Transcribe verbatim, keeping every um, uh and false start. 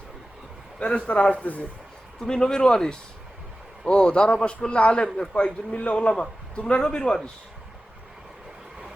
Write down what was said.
ফেরেশতারা হাসতেছে, তুমি নবীর ওয়ারিশ। ও দাওরা পাশ করলে আলেম, কয়েকজন মিললে ওলামা, তোমরা নবীর ওয়ারিশ।